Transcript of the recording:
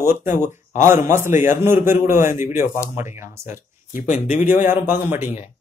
ஒருத்தன் 6 மாசத்துல 200 பேர் கூட இந்த வீடியோவை பார்க்க மாட்டேங்கிறாங்க சார். இப்போ இந்த வீடியோவை யாரும் பார்க்க மாட்டீங்க.